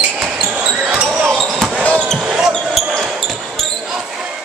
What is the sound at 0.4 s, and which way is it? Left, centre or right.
Basketball bounce, right.